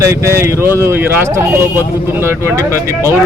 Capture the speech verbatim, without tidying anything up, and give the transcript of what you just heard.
అయితే ఈరోజు ఈ రాష్ట్రంలో బతుకుతున్నటువంటి ప్రతి పౌరుడు.